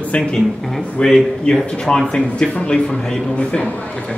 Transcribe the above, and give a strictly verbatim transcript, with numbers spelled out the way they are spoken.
Thinking, Mm-hmm. where you have to try and think differently from how you normally think. Okay.